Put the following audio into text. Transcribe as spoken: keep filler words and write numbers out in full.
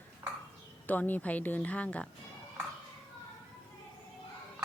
ตอนนี้ไผเดินทางก็